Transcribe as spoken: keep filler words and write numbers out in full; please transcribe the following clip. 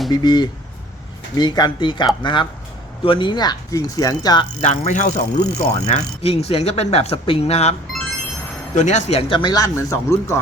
บี บี มีการตีกลับนะครับ ตัวนี้เนี่ยกิ่งเสียงจะดังไม่เท่า สอง รุ่นก่อนนะ กิ่งเสียงจะเป็นแบบสปริงนะครับ ตัวนี้เสียงจะไม่ลั่นเหมือน สอง รุ่นก่อน